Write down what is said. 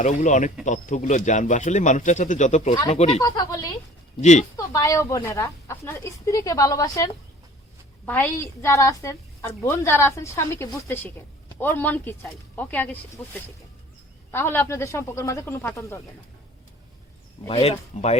আরো গুলো অনেক তথ্যগুলো জানবো। আসলে মানুষটার সাথে যত প্রশ্ন করি। কথা বলি, জি। সুস্থ ভাই ও বোনেরা, আপনার স্ত্রীকে ভালোবাসেন, ভাই যারা আছেন আর বোন যারা আছেন, স্বামীকে বুঝতে শিখেন, ওর মন কি চাই ওকে আগে বুঝতে শিখেন, তাহলে আপনাদের সম্পর্কের মাঝে কোনো ফাটল ধরবে না। ভাইয়ের।